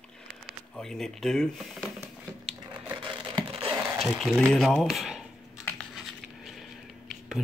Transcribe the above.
All you need to do, take your lid off, put